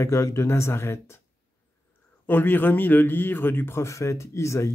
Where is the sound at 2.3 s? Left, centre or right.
Left.